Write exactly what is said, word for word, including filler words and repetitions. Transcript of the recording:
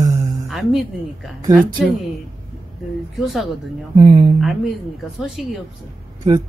안 믿으니까. 그렇죠. 남편이 늘 교사거든요. 음. 안 믿으니까 소식이 없어. 그렇죠.